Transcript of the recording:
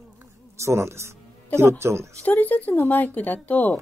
そうなんです。拾っちゃうんです。一人ずつのマイクだと、